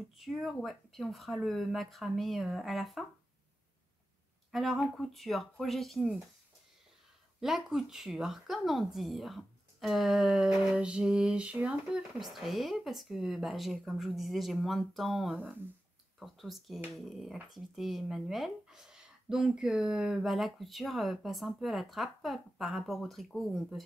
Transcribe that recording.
Couture, ouais, puis on fera le macramé à la fin. Alors en couture, projet fini. La couture, comment dire? Je suis un peu frustrée parce que, comme je vous disais, j'ai moins de temps pour tout ce qui est activité manuelle. Donc la couture passe un peu à la trappe par rapport au tricot où on peut